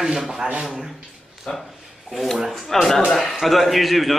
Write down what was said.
Nang pakala nang na. Ha? Kola. Ada, YouTube.